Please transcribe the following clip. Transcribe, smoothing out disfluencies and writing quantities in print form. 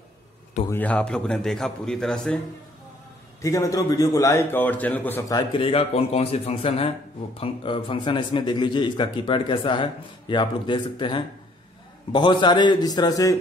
तो यह आप लोगों ने देखा पूरी तरह से। ठीक है मित्रों, वीडियो को लाइक और चैनल को सब्सक्राइब करिएगा। कौन कौन से फंक्शन है वो फंक्शन है इसमें देख लीजिए। इसका कीपैड कैसा है ये आप लोग देख सकते हैं। बहुत सारे जिस तरह से।